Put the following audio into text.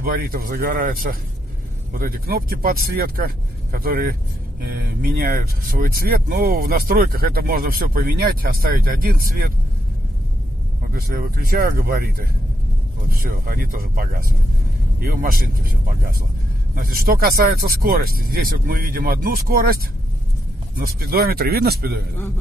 Габаритов загораются вот эти кнопки подсветка, которые меняют свой цвет. Но в настройках это можно все поменять, оставить один цвет. Вот если я выключаю габариты, вот все, они тоже погасли. И у машинки все погасло. Значит, что касается скорости. Здесь вот мы видим одну скорость на спидометре. Видно спидометр?